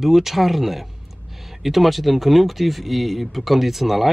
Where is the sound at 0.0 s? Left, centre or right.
Centre.